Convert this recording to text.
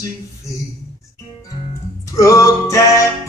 Face broke down.